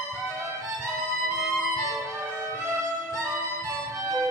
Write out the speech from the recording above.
(no speech)